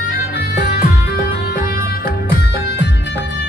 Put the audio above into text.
(no speech)